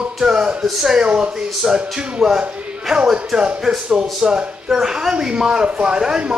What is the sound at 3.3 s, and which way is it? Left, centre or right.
Speech, centre.